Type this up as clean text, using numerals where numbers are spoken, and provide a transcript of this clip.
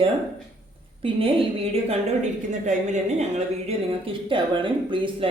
പിന്നെ ഈ വീഡിയോ കണ്ടുകൊണ്ടിരിക്കുന്ന ടൈമിൽ തന്നെ ഞങ്ങളെ വീഡിയോ നിങ്ങൾക്ക് ഇഷ്ടമാവുകയാണെങ്കിൽ പ്ലീസ്.